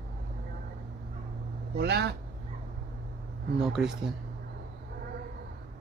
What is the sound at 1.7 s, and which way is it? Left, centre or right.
Speech, right.